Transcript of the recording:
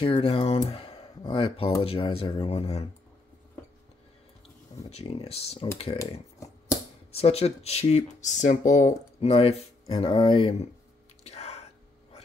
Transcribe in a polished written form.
Tear down. I apologize, everyone. I'm a genius. Okay. Such a cheap, simple knife, and I am, God, what